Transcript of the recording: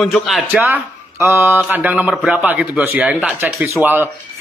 Tunjuk aja kandang nomor berapa gitu bos ya. Ini tak cek visual.